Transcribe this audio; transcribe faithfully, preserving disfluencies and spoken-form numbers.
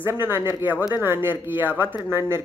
Zemljana energija, vodena energija, vatrena energija.